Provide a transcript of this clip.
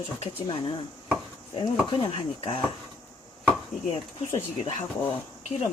좋겠지만은 생으로 그냥 하니까 이게 부서지기도 하고 기름.